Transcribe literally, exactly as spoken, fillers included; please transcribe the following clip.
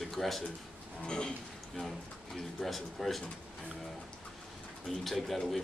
Aggressive. Um, you know, he's an aggressive person, and uh, when you take that away.